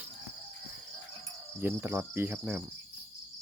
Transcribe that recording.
เย็นตลอดปีครับน้ำ